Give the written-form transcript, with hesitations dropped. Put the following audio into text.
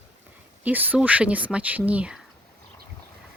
І сушені смачні.